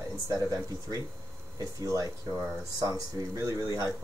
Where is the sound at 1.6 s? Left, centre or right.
Right.